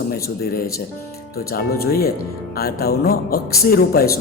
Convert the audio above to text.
સમય સુધી રહે છે. તો ચાલો જોઈએ આ તાવનો અક્ષીર ઉપાય શું.